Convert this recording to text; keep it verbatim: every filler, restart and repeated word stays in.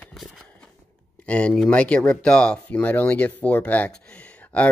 And you might get ripped off. You might only get four packs.